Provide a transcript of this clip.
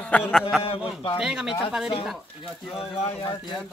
Venga, mi tapaderita. No vaya a ser.